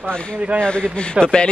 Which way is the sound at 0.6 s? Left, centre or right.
Left.